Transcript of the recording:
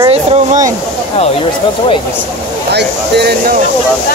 I throw mine? Oh, you were supposed to wait. I didn't know.